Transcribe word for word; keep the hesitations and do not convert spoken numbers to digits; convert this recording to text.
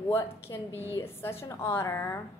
What can be such an honor?